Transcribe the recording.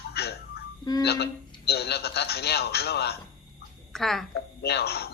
เออ แล้วก็ตัดให้แล้ว แล้วว่า ค่ะ แล้ว